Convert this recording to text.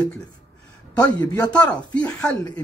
يتلف. طيب يا ترى في حل؟